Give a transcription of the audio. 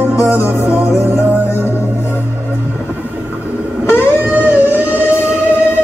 By the falling light.